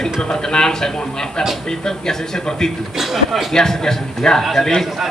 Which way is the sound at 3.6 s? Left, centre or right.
Centre.